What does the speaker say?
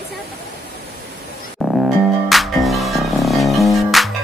Siapa?